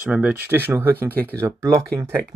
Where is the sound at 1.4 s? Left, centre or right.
Right.